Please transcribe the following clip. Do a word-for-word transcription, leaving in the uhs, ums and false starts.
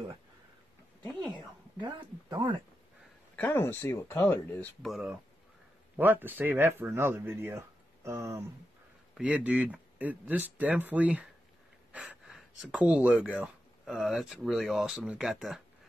Damn, god darn it. I kind of want to see what color it is, but uh, we'll have to save that for another video. Um, but yeah, dude, it, this definitely, it's a cool logo. Uh, that's really awesome. It's got the